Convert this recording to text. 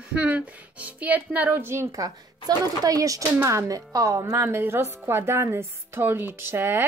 Świetna rodzinka. Co my tutaj jeszcze mamy? O, mamy rozkładany stoliczek.